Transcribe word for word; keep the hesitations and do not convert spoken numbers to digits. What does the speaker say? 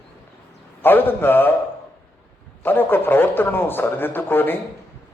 ఆ విధంగా తన యొక్క ప్రవర్తనను సరిదిద్దుకొని.